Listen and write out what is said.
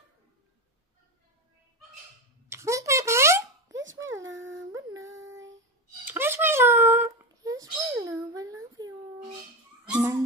Kiss my love. Good night. Kiss my love. Kiss my love. I love you. Night.